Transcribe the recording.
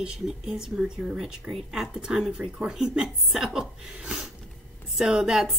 It is Mercury retrograde at the time of recording this, so that's